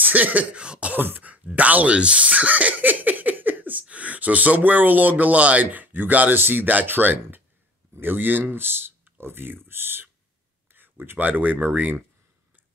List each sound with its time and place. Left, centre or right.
0.0 s speech: right
0.9 s speech: right
1.3 s speech: right
2.0 s giggle: right
3.9 s speech: right